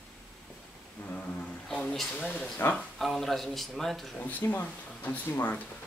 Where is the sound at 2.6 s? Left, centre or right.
Left.